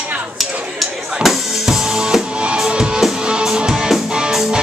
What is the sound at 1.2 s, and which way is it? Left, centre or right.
Music, centre.